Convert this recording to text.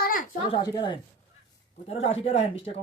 1380 টাকা রাখেন, 1380 টাকা রাখেন, 20 টাকা।